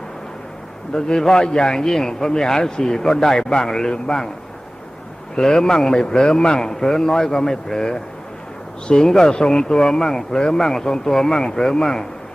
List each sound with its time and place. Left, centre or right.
0.9 s a man's voice: centre
5.4 s a man's voice: centre
9.0 s a man's voice: centre